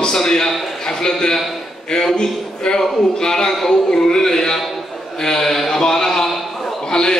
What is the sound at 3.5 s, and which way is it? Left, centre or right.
Speech, centre.